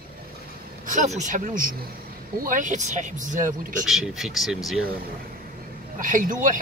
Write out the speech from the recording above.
خافوا سحب لهم الجنون، هو غير حيت صحيح بزاف وداك الشيء. داكشي fixé مزيان. حيدوا واحد.